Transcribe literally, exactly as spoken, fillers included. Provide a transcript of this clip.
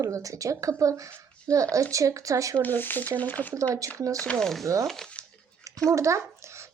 Fırlatıcı. Kapalı açık taş fırlatıcının kapalı açık nasıl olduğu. Burada.